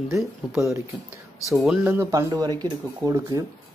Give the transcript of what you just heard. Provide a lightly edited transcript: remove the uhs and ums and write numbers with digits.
30 வரைக்கும். ஸோ 1லேருந்து 12 வரைக்கும் இருக்க கோடுக்கு.